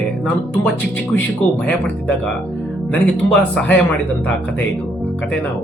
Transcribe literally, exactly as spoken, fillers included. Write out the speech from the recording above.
ನಾನು ತುಂಬ ಚಿಕ್ಕ ಚಿಕ್ಕ ವಿಷಯಕ್ಕೂ ಭಯ ಪಡ್ತಿದ್ದಾಗ ನನಗೆ ತುಂಬ ಸಹಾಯ ಮಾಡಿದಂತಹ ಕತೆ ಇದು. ಆ ಕತೆ ನಾವು.